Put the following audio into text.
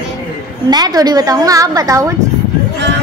मैं थोड़ी बताऊंगा, आप बताओ कुछ।